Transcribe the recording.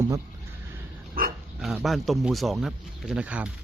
ครับ บ้านตมหมู่2นะครับประจันตคาม